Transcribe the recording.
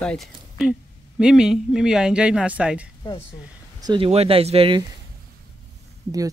Side. Mimi, you are enjoying our side. Yes. So the weather is very beautiful.